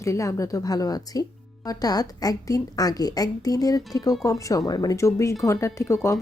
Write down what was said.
আলহামদুলিল্লাহ আমরা তো ভালো আছি। হঠাৎ একদিন আগে, একদিনের থেকেও কম সময়, মানে 24 ঘন্টার থেকেও কম।